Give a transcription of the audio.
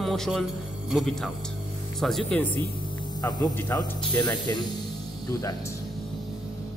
Motion, move it out. So as you can see, I've moved it out. Then I can do that.